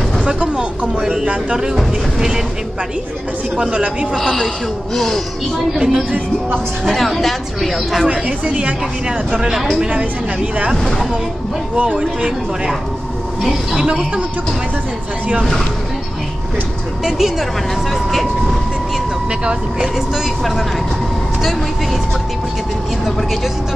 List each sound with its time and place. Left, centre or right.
0.2 s speech: right
1.2 s speech: right
2.1 s speech: centre
3.7 s speech: right
4.1 s speech: centre
5.7 s speech: centre
6.8 s speech: centre
8.1 s speech: right
10.8 s speech: centre
11.7 s speech: right
13.4 s speech: centre
17.0 s speech: centre